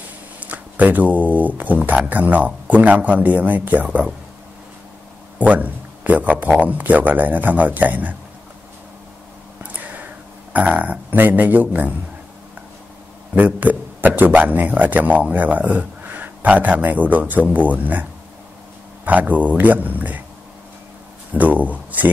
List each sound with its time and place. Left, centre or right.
0.4 s a man's voice: right
5.4 s a man's voice: right
9.6 s a sound: right
10.5 s a man's voice: right
13.3 s a man's voice: right
19.0 s a man's voice: right
21.3 s speech: right